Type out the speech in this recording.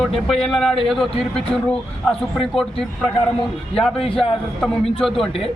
70 ఏళ్ళ నాడు ఏదో తీర్పిచ్చిండ్రు, ఆ సుప్రీంకోర్టు తీర్పు ప్రకారము 50% మించొద్దు అంటే.